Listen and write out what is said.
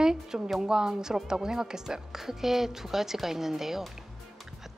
좀 영광스럽다고 생각했어요. 크게 두 가지가 있는데요.